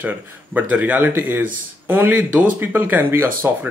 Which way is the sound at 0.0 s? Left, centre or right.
Right.